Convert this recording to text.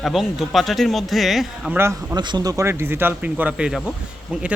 এবং দোপাট্টাটির মধ্যে আমরা অনেক সুন্দর করে ডিজিটাল প্রিন্ট করা পেয়ে যাব। এবং এটা।